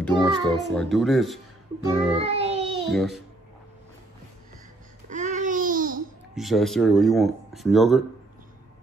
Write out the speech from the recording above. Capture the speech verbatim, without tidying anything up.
Doing stuff like do this. Uh, yes. You said cereal. What do you want? Some yogurt?